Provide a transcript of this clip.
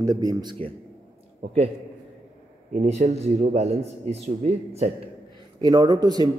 The beam scale. Okay, initial zero balance is to be set. In order to